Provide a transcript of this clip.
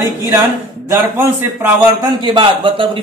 किरण दर्पण से परावर्तन के बाद, मतलब।